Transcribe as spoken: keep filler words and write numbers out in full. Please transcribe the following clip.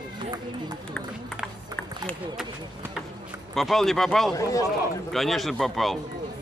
Попал, не попал? Конечно, попал.